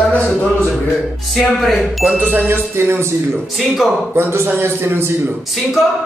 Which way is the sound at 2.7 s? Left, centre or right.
Right.